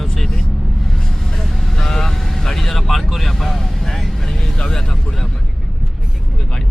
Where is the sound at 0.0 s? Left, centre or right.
Centre.